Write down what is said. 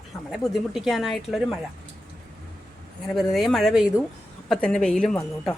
നമ്മളെ ബുദ്ധിമുട്ടിക്കാനായിട്ടുള്ളൊരു മഴ. അങ്ങനെ വെറുതെ മഴ പെയ്തു, അപ്പം തന്നെ വെയിലും വന്നു കേട്ടോ.